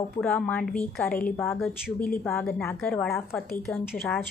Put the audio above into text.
Raopura, Mandvi, Karelibaug, Jubilee Baug, Nagarwada, Fatehganj, Raj.